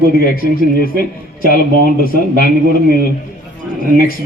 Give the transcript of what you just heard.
కొద్దిగా ఎక్స్టెన్షన్ చేస్తే చాలా బాగుంటుంది సార్. దాన్ని కూడా మీరు నెక్స్ట్.